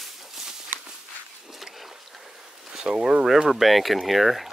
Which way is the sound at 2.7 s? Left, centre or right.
Centre.